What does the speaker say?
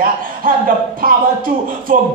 Have the power to forgive.